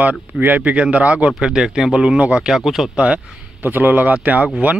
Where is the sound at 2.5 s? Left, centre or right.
Centre.